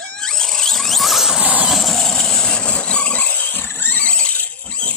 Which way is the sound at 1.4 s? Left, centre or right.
Right.